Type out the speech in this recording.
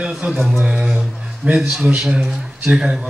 Ascultăm medicilor și cei care vor.